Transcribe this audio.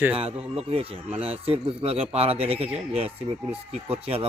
হ্যাঁ, তো লোক রয়েছে, মানে সিভিল পুলিশগুলোকে পাহারা দিয়ে রেখেছে যে সিভিল পুলিশ কী করছে আর।